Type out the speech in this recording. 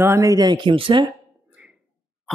Camiye giden kimse.